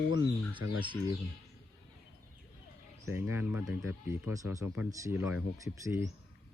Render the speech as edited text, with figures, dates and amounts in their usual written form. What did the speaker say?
นสังกะสีพุ่น ใส่งานมาตั้งแต่ปีพ.ศ. 2464